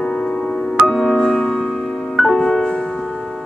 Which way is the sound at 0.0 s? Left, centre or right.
Centre.